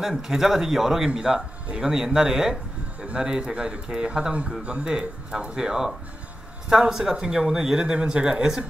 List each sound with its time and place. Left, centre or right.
0.0 s speech: centre